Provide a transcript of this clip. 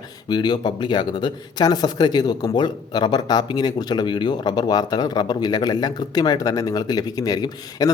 Video public ആകുന്നത്. Channel subscribe ചെയ്ത് വെക്കുമ്പോൾ റബ്ബർ ടാപ്പിങ്ങിനെ കുറിച്ചുള്ള വീഡിയോ, റബ്ബർ വാർത്തകൾ, റബ്ബർ വിലകളെല്ലാം കൃത്യമായിട്ട് തന്നെ നിങ്ങൾക്ക് ലഭിക്കുന്നതായിരിക്കും. എന്നാൽ